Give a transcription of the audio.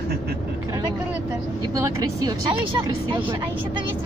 Это круто же. И было красиво, вообще красиво. А еще там есть.